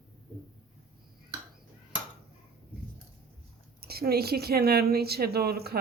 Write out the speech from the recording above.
Şimdi iki kenarını içe doğru.